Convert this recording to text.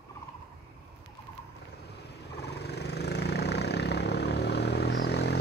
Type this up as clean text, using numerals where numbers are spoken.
(no speech)